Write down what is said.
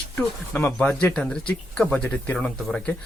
ನಮ್ಮ ಬಜೆಟ್ ಅಂದ್ರೆ ಚಿಕ್ಕ ಬಜೆಟ್ ತಿರುವನಂತಪುರಕ್ಕೆ.